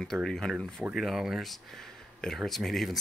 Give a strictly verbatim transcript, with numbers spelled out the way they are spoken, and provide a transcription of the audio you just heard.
thirty, hundred forty dollars. It hurts me to even